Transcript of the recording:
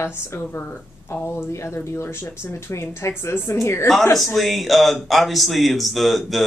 Us over all of the other dealerships in between Texas and here? Honestly, obviously it was the